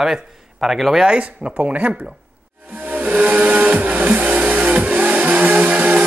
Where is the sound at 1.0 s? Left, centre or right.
Right.